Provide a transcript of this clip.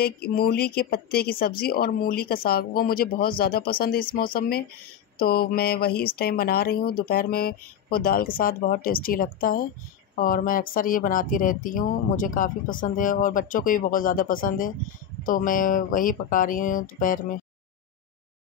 मूली के पत्ते की सब्ज़ी और मूली का साग, वो मुझे बहुत ज़्यादा पसंद है इस मौसम में, तो मैं वही इस टाइम बना रही हूँ। दोपहर में वो दाल के साथ बहुत टेस्टी लगता है और मैं अक्सर ये बनाती रहती हूँ, मुझे काफ़ी पसंद है और बच्चों को भी बहुत ज़्यादा पसंद है, तो मैं वही पका रही हूँ दोपहर में।